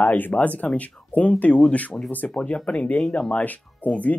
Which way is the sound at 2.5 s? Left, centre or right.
Centre.